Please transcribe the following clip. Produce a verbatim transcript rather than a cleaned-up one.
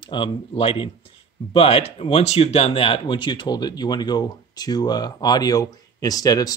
um, lighting. But once you've done that, once you've told it you want to go to uh, audio instead of